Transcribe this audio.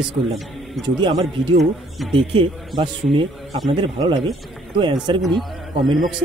করলাম। যদি আমার ভিডিও দেখে বা শুনে আপনাদের ভালো লাগে তো অ্যান্সারগুলি কমেন্ট বক্সে।